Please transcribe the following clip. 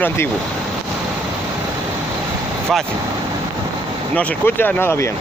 Antiguo. Fácil. No se escucha nada bien.